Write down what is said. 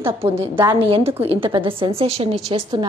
తప్పుంది? దాన్ని ఎందుకు ఇంత పెద్ద సెన్సేషన్ ని చేస్తున్నారు?